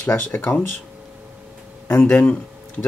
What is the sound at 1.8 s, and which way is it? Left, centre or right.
Speech, left.